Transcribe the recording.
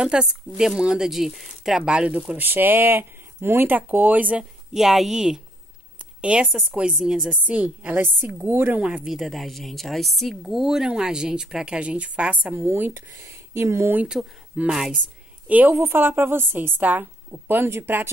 Tantas demandas de trabalho do crochê, muita coisa, e aí essas coisinhas assim, elas seguram a vida da gente, elas seguram a gente para que a gente faça muito e muito mais. Eu vou falar para vocês, tá? O pano de prato.